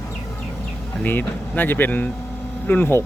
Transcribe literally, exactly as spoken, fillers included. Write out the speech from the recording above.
อันนี้น่าจะเป็น รุ่น หก